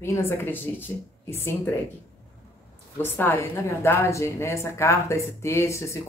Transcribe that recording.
Apenas acredite e se entregue. Gostaram? Na verdade, né, essa carta, esse texto, esse